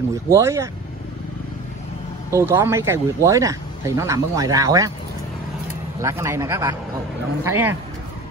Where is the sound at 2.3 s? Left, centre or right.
Centre.